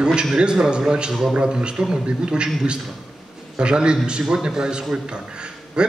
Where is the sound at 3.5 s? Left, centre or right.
Right.